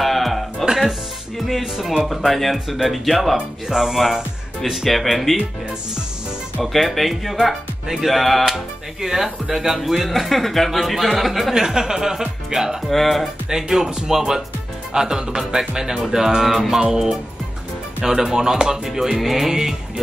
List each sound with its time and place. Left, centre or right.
0.0 s music: centre
1.5 s speech: centre
3.3 s music: centre
4.6 s speech: centre
6.6 s speech: centre
8.5 s speech: centre
11.6 s music: centre
12.8 s speech: centre
13.5 s music: centre